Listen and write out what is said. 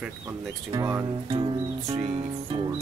Fret on the next string. 1, 2, 3, 4.